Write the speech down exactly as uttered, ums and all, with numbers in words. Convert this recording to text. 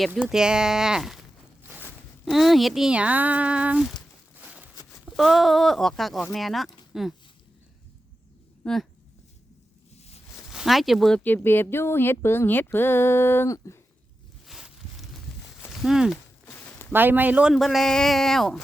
บอยู่แท้ เออเห็ดอีหยัง โอ้ยออกคักออกแน่เนาะอืม อืม ไงจะเบิบจะเบียบอยู่เห็ดเพิงเห็ดเพิง อืม ใบไม้ล้นเบิดแล้ว